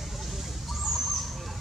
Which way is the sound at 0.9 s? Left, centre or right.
Centre.